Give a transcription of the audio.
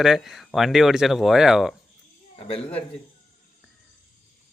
വരെ വണ്ടി ഓടിച്ചാണ് പോയാവോ. ബെല്ലെന്ന് അടിച്ച്.